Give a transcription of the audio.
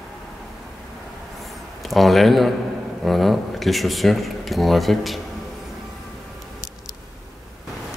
En laine, voilà, avec les chaussures qui vont avec.